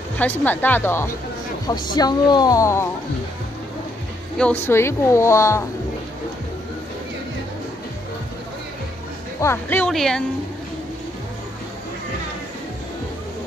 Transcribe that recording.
还是蛮大的哦，好香哦。有水果，哇，榴莲。